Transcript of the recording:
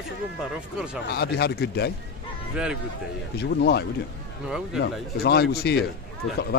Of course I'm Have you had a good day? Very good day, yeah. Because you wouldn't lie, would you? No, I wouldn't lie. Because I was here for a couple of